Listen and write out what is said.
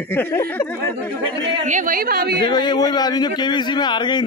ये वही भाभी है। देखो ये वही भाभी जो केबीसी में हार गई।